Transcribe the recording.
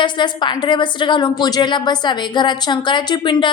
असल्यास पांढरे वस्त्र घालून पूजेला बसावे. घरात शंकराची पिंड.